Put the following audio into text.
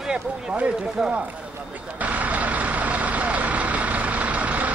Parete, ceva.